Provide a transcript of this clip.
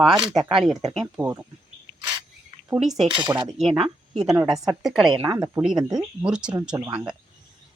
பாதி தக்காளி எடுத்திருக்கேன், போதும். புளி சேர்க்கக்கூடாது, ஏன்னா இதனோட சத்துக்களை எல்லாம் அந்த புளி வந்து முறிச்சிருன்னு சொல்லுவாங்க.